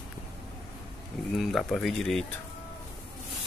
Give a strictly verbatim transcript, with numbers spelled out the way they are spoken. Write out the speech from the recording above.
Não dá pra ver direito.